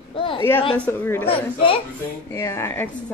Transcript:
Look, yeah, that's what we were doing. This? Yeah, our exercise.